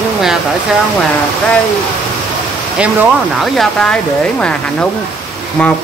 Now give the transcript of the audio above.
Nhưng mà tại sao mà cái em đó nỡ ra tay để mà hành hung một.